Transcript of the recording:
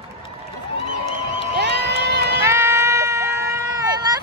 Yeah!